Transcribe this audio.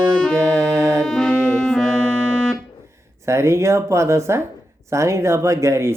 గ రి స. సరిగ పద స సని దప గరి.